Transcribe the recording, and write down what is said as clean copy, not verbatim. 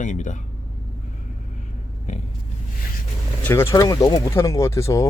입니다. 네. 제가 촬영을 너무 못하는 것 같아서.